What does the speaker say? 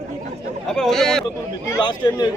আবার তুই লাস্ট এমনি।